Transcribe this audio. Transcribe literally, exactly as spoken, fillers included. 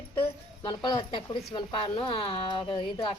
ಇಟ್ಟು ಮನ್ಕೊಳ್ಳೋ ಹೊತ್ನ್ಯಾಗ ಕುಡಿಸಿ ಮನ್ಕೊ ಇದು.